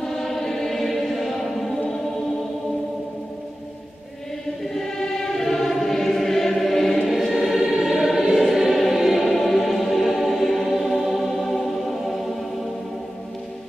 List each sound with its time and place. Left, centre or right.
0.0 s choir: centre
4.7 s choir: centre
7.0 s choir: centre
9.3 s music: centre